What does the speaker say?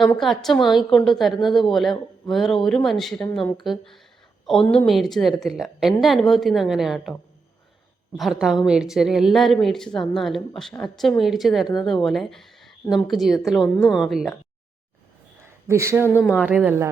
നമുക്ക് അച്ഛൻ വാങ്ങിക്കൊണ്ട് തരുന്നത് പോലെ വേറെ ഒരു മനുഷ്യരും നമുക്ക് ഒന്നും മേടിച്ച് തരത്തില്ല. എന്റെ അനുഭവത്തിൽ നിന്ന് അങ്ങനെയാണ് കേട്ടോ. ഭർത്താവ് മേടിച്ച് തരും, എല്ലാവരും മേടിച്ച് തന്നാലും പക്ഷെ അച്ഛൻ മേടിച്ച് തരുന്നത് പോലെ നമുക്ക് ജീവിതത്തിൽ ഒന്നും ആവില്ല. വിഷയമൊന്നും മാറിയതല്ല.